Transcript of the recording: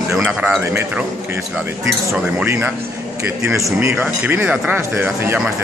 De una parada de metro, que es la de Tirso de Molina, que tiene su miga, que viene de atrás, de hace ya más de